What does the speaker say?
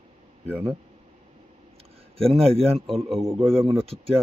Ýöne seniň aýdýan ol göz öňünde tutýan.